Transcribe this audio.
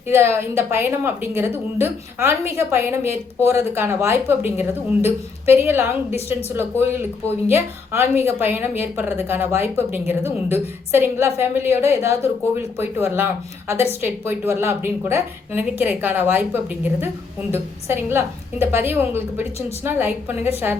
இந்த பயணம் அப்படிங்கிறது உண்டு. ஆன்மீக பயணம் போகிறதுக்கான வாய்ப்பு அப்படிங்கிறது உண்டு. பெரிய லாங் டிஸ்டன்ஸ் உள்ள கோயிலுக்கு போவீங்க. ஆன்மீக பயணம் ஏற்படுறதுக்கான வாய்ப்பு அப்படிங்கிறது உண்டு. சரிங்களா? ஃபேமிலியோட ஏதாவது ஒரு கோவிலுக்கு போயிட்டு வரலாம், அதர் ஸ்டேட் போயிட்டு வரலாம் அப்படின்னு கூட நினைக்கிறதுக்கான வாய்ப்பு அப்படிங்கிறது உண்டு. சரிங்களா? இந்த பதிவு உங்களுக்கு பிடிச்சிருந்துச்சுன்னா லைக் பண்ணுங்கள், ஷேர்.